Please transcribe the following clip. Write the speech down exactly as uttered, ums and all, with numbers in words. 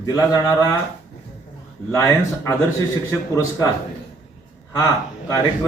दिला जाणारा लायन्स आदर्श शिक्षक पुरस्कार हा कार्यक्रम.